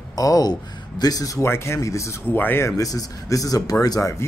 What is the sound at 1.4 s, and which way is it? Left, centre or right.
Speech, left.